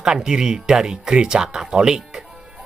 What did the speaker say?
Diri dari Gereja Katolik.